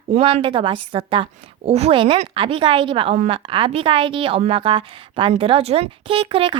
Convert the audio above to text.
5만 배 더 맛있었다. 오후에는 아비가일이 엄마가 만들어준 케이크를.